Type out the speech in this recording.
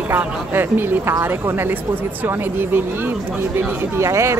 Militare, con l'esposizione di velivoli, di aerei.